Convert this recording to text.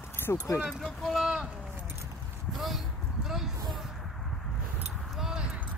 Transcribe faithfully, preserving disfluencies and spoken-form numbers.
Jsou klid. Kolem dokola. Troj, trojskok. Svalek.